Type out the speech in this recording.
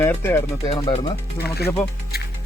നേരത്തെ ആയിരുന്നു തേനുണ്ടായിരുന്നത്. പക്ഷെ നമുക്കിതിപ്പോൾ